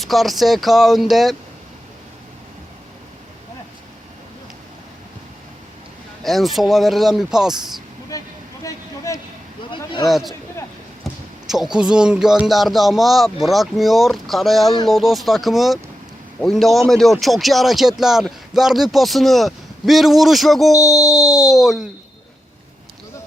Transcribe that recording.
Oscar SK önde. En sola verilen bir pas. Evet. Çok uzun gönderdi ama bırakmıyor Karayel Lodos takımı. Oyun devam ediyor. Çok iyi hareketler. Verdi pasını. Bir vuruş ve gol.